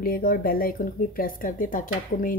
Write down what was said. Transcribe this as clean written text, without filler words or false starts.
भूलिएगा और bell icon को भी प्रेस कर दें ताकि आपको मेरी।